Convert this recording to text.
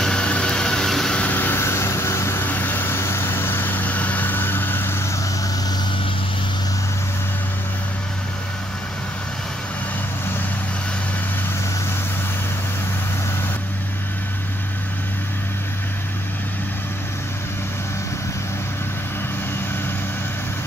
(no speech)